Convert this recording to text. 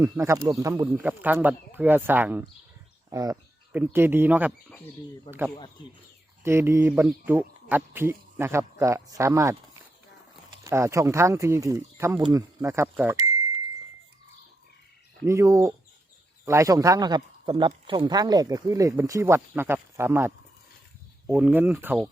นะครับร่วมทำบุญกับทางวัดเพื่อสร้าง เป็นเจดีย์เนาะครับ เจดีย์บรรจุอัฐิ เจดีย์บรรจุอัฐินะครับก็สามารถ ช่องทางที่ทำบุญนะครับก็ มีอยู่ หลายช่องทางนะครับสำหรับช่องทางแรกก็คือเลขบัญชีวัดนะครับ สามารถ โอนเงินเข้า